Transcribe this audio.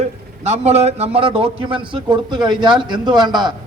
നമ്മൾ നമ്മുടെ ഡോക്യുമെന്റ്സ് കൊടുത്തു കഴിഞ്ഞാൽ എന്ത് വേണ്ട?